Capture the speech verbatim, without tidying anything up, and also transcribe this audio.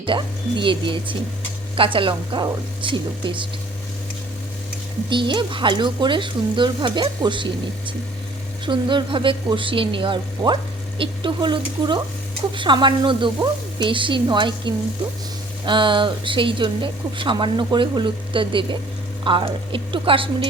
দিয়ে দিয়েছি, কাঁচা লঙ্কাও ছিল পেস্ট দিয়ে ভালো করে সুন্দরভাবে কষিয়ে নিচ্ছি। সুন্দরভাবে কষিয়ে নেওয়ার পর একটু হলুদ গুঁড়ো খুব সামান্য দেবো, বেশি নয় কিন্তু, সেই জন্যে খুব সামান্য করে হলুদটা দেবে। আর একটু কাশ্মীরি।